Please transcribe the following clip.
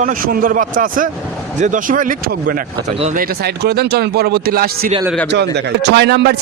অনেক সুন্দর বাচ্চা আছে, যে দর্শক ভাই লিখ ঠকবেন এক কথায়। দাদা এটা সাইড করে দেন, চলেন পরবর্তী লাস্ট সিরিয়ালের গাভী। চলেন দেখাই। 6 নাম্বার।